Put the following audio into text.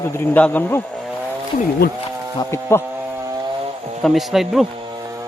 Drindagan, bro. Ano yun? Kapit pa. Kita may slide, bro.